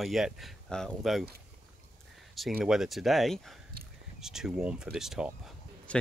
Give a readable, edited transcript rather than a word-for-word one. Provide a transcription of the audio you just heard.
Yet, although seeing the weather today, it's too warm for this top. So